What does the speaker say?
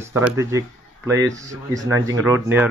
Strategic place is Nanjing Road near